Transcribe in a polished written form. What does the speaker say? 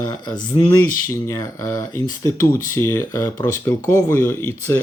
Знищення інституції профспілкової, і це.